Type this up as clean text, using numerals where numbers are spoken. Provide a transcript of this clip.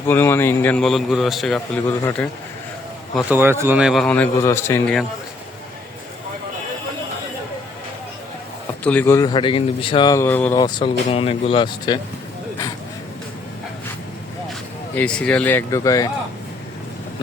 পরিমাণে ইন্ডিয়ান বলদ গরু আসছে গাবতলী গরুর হাটে। গতবারের তুলনায় এবার অনেক গরু আসছে ইন্ডিয়ান। গাবতলী গরুর হাটে কিন্তু বিশাল বড় বড় অস্ট্রাল গরু অনেকগুলো আসছে। এই সিরিয়ালে এক ঢোকায়।